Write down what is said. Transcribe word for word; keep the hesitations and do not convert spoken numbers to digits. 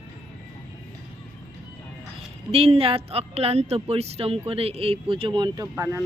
দিন রাত অক্লান্ত পরিশ্রম করে এই পুজো মণ্ডপ বানানো।